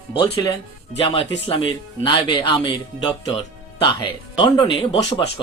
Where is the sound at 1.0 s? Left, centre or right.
Centre.